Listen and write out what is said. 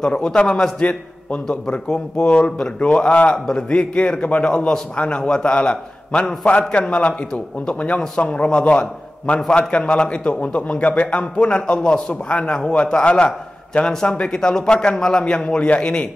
Terutama masjid, untuk berkumpul, berdoa, berzikir kepada Allah Subhanahu wa taala. Manfaatkan malam itu untuk menyongsong Ramadan. Manfaatkan malam itu untuk menggapai ampunan Allah Subhanahu wa taala. Jangan sampai kita lupakan malam yang mulia ini.